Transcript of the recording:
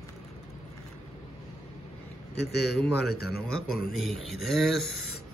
出て生まれたのがこの2匹です。